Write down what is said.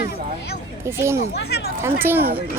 พี่ฟินทำทิ้ง